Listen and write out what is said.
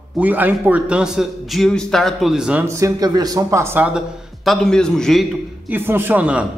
A importância de eu estar atualizando, sendo que a versão passada tá do mesmo jeito e funcionando.